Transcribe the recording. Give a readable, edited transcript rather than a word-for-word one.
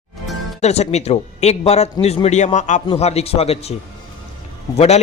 દર્શક મિત્રો, એક ભારત ન્યૂઝ મીડિયામાં આપનું હાર્દિક સ્વાગત છે. વડાલી.